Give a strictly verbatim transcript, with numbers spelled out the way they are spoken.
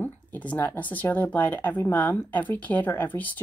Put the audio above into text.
It does not necessarily apply to every mom, every kid, or every student.